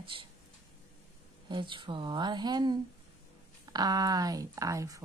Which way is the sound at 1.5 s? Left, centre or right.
Centre.